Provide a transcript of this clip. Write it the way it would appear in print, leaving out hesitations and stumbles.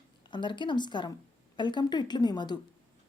అందరికీ నమస్కారం. Welcome to ఇట్లు మీ మధు.